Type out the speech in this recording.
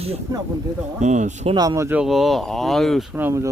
소나무인데다. 소나무 저거, 아유, 소나무 저거.